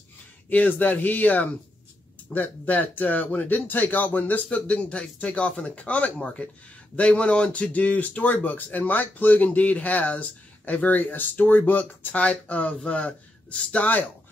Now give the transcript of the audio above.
Is that he when it didn't take off, when this book didn't take off in the comic market, they went on to do storybooks. And Mike Ploog indeed has a storybook type of style.